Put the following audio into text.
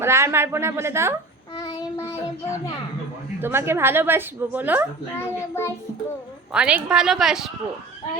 বলো আর মারবো না বলে দাও। আর মারবো না। তোমাকে ভালোবাসবো বলো। ভালোবাসবো। অনেক ভালোবাসবো।